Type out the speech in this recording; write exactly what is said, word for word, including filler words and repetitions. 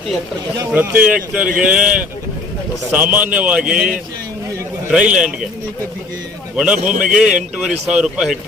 ಪ್ರತಿ ಹೆಕ್ಟರ್ಗೆ ಸಾಮಾನ್ಯವಾಗಿ ಡ್ರೈ ಲ್ಯಾಂಡ್ಗೆ, ಒಣಭೂಮಿಗೆ ಎಂಟೂವರೆ ಸಾವಿರ ರೂಪಾಯಿ. ಹೆಕ್ಟರ್.